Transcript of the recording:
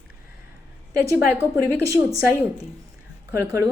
त्याची बायको पूर्वी कशी उत्साही होती, खळखळून.